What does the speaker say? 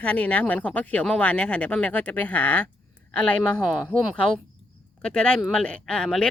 ค่ะนี่นะเหมือนของป้าเขียวเมื่อวานเนี่ยค่ะเดี๋ยวป้าแมวก็จะไปหาอะไรมาห่อหุ้มเขา ก็จะได้เมล็ด